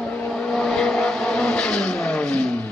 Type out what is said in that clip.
(no speech)